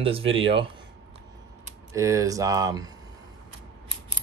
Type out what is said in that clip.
This video is.